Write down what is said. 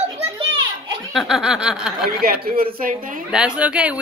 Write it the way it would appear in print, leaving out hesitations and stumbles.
Oh, you got two of the same thing? That's okay.